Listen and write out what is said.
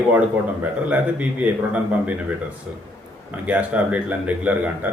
వాడుకోవడం బెటర్. లేకపోతే PPI, proton pump inhibitors, మన గ్యాస్ టాబ్లెట్లు అని రెగ్యులర్గా అంటారు.